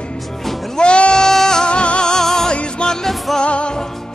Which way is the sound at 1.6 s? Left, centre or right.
Left.